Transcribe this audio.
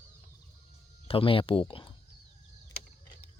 เฒ่าแม่ปลูก